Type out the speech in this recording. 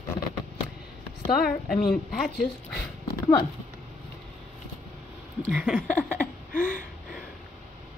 Star, I mean, Patches. Come on.